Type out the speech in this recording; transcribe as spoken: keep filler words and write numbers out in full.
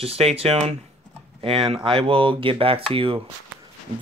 Just stay tuned, and I will get back to you.